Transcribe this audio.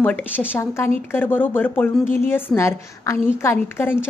शशांक कानिटकर बरोबर पळून गेली असणार आणि कानिटकरांच्या.